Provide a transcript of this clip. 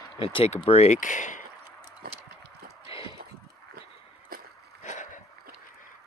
And take a break.